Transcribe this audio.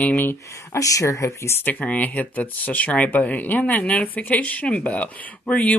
Amy. I sure hope you stick around and hit the subscribe button and that notification bell where you